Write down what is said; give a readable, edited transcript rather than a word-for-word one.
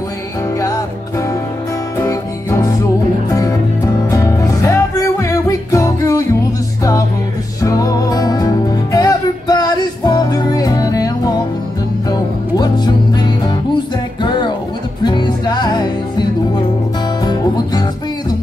Ain't got a clue. Baby, you're so cute. 'Cause everywhere we go, girl, you're the star of the show. Everybody's wondering and wanting to know what's your name, who's that girl with the prettiest eyes in the world? Oh, what gets me the